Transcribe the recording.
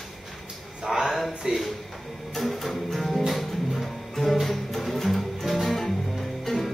3 4